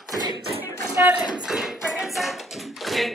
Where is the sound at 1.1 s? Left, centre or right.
Centre.